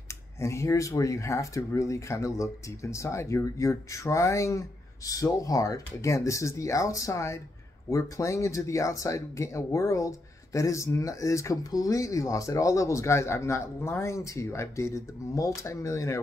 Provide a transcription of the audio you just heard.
And here's where you have to really kind of look deep inside. You're trying so hard. Again, this is the outside. We're playing into the outside world that is completely lost at all levels. Guys, I'm not lying to you. I've dated the multimillionaire.